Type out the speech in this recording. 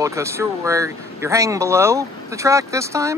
Roller coaster where you're hanging below the track this time.